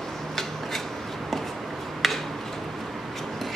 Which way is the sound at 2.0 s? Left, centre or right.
Centre.